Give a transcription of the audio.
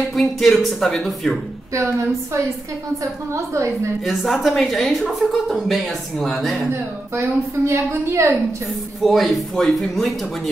Inteiro que você tá vendo o filme. Pelo menos foi isso que aconteceu com nós dois, né? Exatamente, a gente não ficou tão bem assim lá, né? Não, foi um filme agoniante, assim. Foi muito agoniante.